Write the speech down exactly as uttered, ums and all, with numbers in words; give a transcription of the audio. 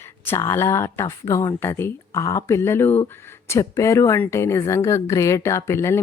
చాలా టఫ్గా ఉంటుంది. ఆ పిల్లలు చెప్పారు అంటే నిజంగా గ్రేట్. ఆ పిల్లల్ని.